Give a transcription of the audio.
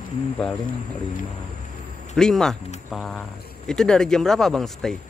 Paling 5. 5? 4. Itu dari jam berapa Bang stay?